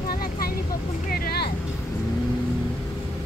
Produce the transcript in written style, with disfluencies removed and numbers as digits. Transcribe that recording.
How that tiny boat compared to us?